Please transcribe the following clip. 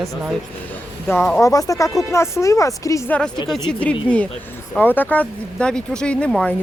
Я знаю. Да. А у вас така крупна слива, скрізь зараз тільки ці дрібні. А отака навіть вже і немає.